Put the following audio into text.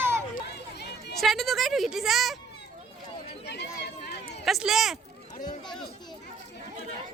श्रेणी, तू काय घेतलीस आहे? कसले?